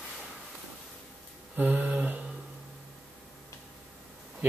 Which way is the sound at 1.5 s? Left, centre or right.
Right.